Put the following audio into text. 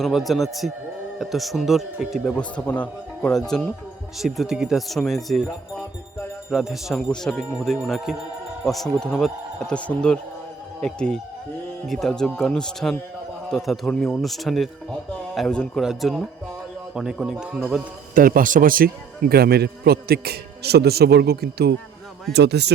ধন্যবাদ জানাচ্ছি এত সুন্দর একটি ব্যবস্থাপনা করার জন্য। শিবজ্যোতি গীতাশ্রমে যে রাধেশ্যাম গোস্বামী মহোদয়, ওনাকে অসংখ্য ধন্যবাদ এত সুন্দর একটি গীতা যজ্ঞানুষ্ঠান তথা ধর্মীয় অনুষ্ঠানের আয়োজন করার জন্য অনেক অনেক ধন্যবাদ। তার পাশাপাশি গ্রামের প্রত্যেক সদস্যবর্গ কিন্তু যথেষ্ট।